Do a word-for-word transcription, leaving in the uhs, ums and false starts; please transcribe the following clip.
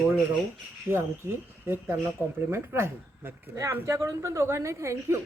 जोडले राहू, ही आमची एक त्यांना कॉम्प्लिमेंट राहील. नक्की. म्हणजे आमच्याकडून पण दोघांनाही thank you.